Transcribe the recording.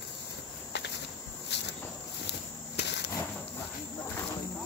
(no speech)